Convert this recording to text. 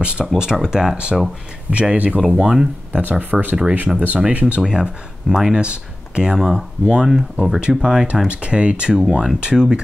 We'll start with that. So j is equal to 1. That's our first iteration of the summation. So we have minus gamma 1 over 2 pi times k21. 2 because